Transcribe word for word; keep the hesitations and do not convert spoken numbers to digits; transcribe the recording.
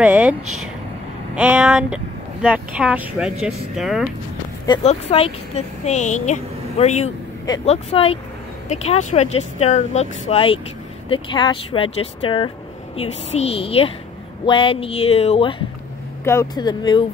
Fridge and the cash register. It looks like the thing where you, it looks like the cash register looks like the cash register you see when you go to the movie.